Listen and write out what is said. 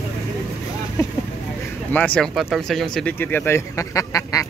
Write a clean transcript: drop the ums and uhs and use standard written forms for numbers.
Mas, yang potong senyum sedikit katanya.